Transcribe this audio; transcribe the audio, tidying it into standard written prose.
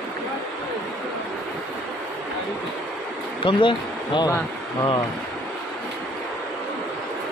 کوم ځای؟ ها.